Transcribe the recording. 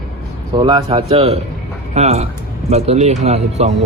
Solar Charger 5. แบตเตอรี่ขนาด 12 โวลต์